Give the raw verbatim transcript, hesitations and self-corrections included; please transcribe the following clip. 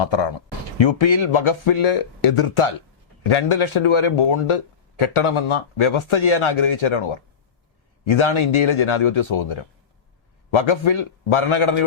മാത്രമാണ്. യു പിയിൽ വഖഫ് ബില്ല് എതിർത്താൽ രണ്ട് ലക്ഷം രൂപ വരെ ബോണ്ട് കെട്ടണമെന്ന വ്യവസ്ഥ ചെയ്യാൻ ആഗ്രഹിച്ചവരാണ് അവർ. ഇതാണ് ഇന്ത്യയിലെ ജനാധിപത്യ സ്വാതന്ത്ര്യം. വഖഫ് ബിൽ ഭരണഘടനയുടെ.